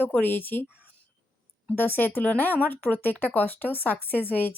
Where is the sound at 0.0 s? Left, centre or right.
Left.